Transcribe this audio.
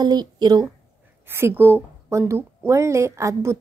ಸಿಗೋ ಒಂದು ಒಳ್ಳೆ ಅದ್ಭುತ.